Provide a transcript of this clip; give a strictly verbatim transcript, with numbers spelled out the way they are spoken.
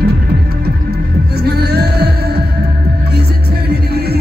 'Cause my love is eternity.